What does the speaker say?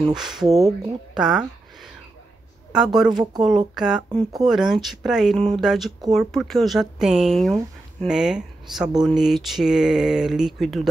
No fogo, tá? Agora eu vou colocar um corante pra ele mudar de cor, porque eu já tenho, né, sabonete líquido.